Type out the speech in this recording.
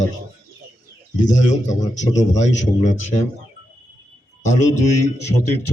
বিধায়ক আমার ছোট ভাই সোমনাথ শ্যাম, আরও দুই সতীর্থ।